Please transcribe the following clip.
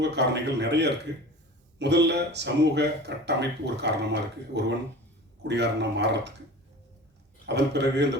காரணிகள் நிறைய இருக்குது. முதல்ல சமூக கட்டமைப்பு ஒரு காரணமாக இருக்குது ஒருவன் குடிகாரனாக மாறுறதுக்கு. அதன் பிறகு இந்த